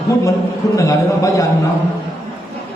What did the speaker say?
พูดเหมือนคนเหนือเลยเนาะบายันเนาะ